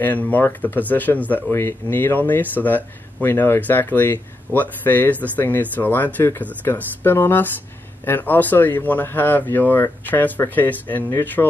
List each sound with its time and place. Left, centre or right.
0.0 s speech: left